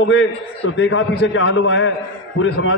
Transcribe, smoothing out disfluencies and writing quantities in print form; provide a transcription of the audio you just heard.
हो गए तो देखा पीछे क्या हाल हुआ है पूरे समाज।